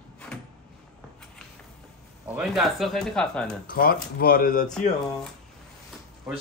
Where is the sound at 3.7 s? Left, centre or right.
Left.